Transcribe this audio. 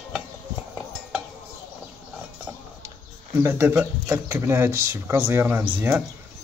من بعد دابا ركبنا هاد الشبكة، زيرناها مزيان.